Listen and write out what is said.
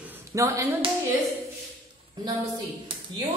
Now another is number C.